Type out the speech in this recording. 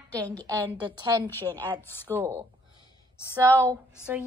Acting and detention at school. So.